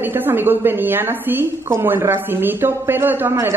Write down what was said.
Amigos, venían así como en racimito, pero de todas maneras